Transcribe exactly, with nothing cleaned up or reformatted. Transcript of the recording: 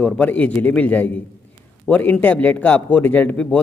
पर ईजिली मिल जाएगी। और इन टैबलेट का आपको रिजल्ट भी बहुत।